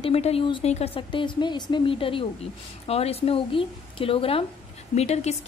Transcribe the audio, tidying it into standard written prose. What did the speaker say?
Centimetre use नहीं कर सकते इसमें, इसमें मीटर ही होगी और इसमें होगी किलोग्राम। मीटर किस